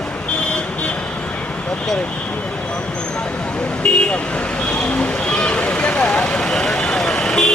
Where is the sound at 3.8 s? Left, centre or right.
Centre.